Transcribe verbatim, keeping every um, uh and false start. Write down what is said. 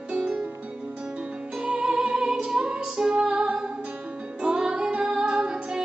Picture song, walking on the.